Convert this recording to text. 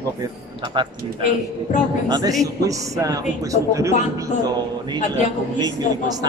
Da parte di tanti. Adesso questo ulteriore invito nel convegno di quest'anno.